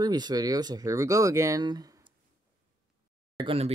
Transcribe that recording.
Previous video, so here we go again. We're gonna be